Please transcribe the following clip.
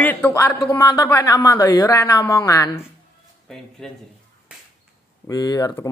Tuku arep tuku motor apa enak omong to? Ya ora enak omongan. Pengen grand jadi. Wih, arep tuku.